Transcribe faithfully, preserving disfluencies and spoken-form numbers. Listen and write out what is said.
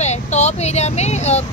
Top area में।